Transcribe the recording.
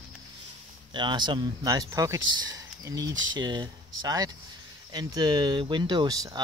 There are some nice pockets in each side, and the windows